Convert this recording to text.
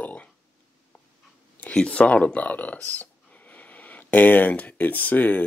He thought about us. And it says,